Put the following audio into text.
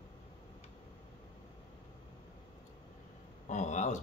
Oh, that was